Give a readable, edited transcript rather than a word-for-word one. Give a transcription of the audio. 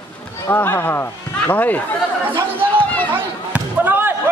आहा ल है।